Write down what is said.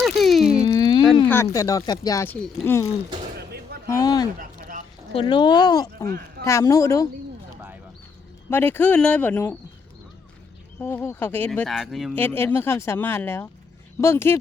เพิ่นคักแต่ดอกกับยาชี โอ้ย คุณลูกถามนุดู สบายป่ะ บ่ได้คืนเลยบ่นุ โอ้โหเขาก็เอ็ดเบิด ตาก็ยัง เอ็ดเมื่อคำสามารถแล้ว เบิ่งคลิป